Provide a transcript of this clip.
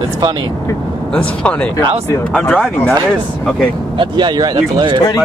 It's funny. That's funny. I'm driving, that is. Okay. Yeah, you're right. That's hilarious.